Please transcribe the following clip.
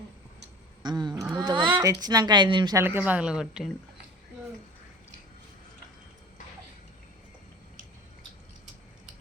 మూత తెచ్చినాక 5 నిమిషాలకే పగలగొట్టిండు.